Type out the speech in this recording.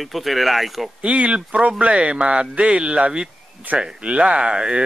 Il potere laico. Il problema della cioè la